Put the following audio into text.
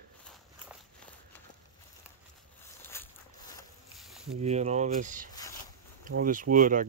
Yeah, and all this wood I